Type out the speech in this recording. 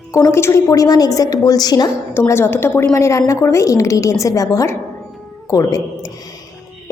কোনো কিছুরই পরিমাণ এক্স্যাক্ট বলছি না, তোমরা যতটা পরিমাণে রান্না করবে ইনগ্রিডিয়েন্টসের ব্যবহার করবে।